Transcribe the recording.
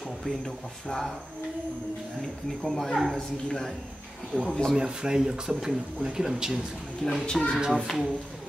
Kwa upendo, kwa furaha, ni kwamba ni mazingira wameyafurahia kwa sababu kuna kila mchezo. Na kila mchezo alafu.